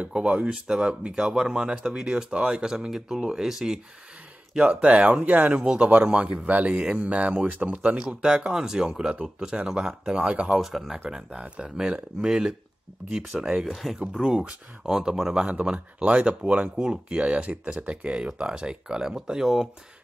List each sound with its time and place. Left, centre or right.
0.0 s speech: right
5.2 s speech: right
5.5 s speech: centre
8.3 s speech: centre
10.6 s speech: centre
13.7 s speech: centre
14.2 s speech: centre
15.6 s speech: right; by 19.7 s centre